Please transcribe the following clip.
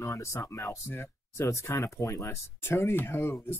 On to something else. Yeah. So it's kind of pointless. Tony Ho is